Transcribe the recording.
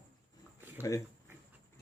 Kaya.